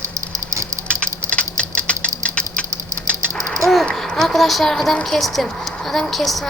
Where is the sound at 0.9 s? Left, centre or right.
Centre.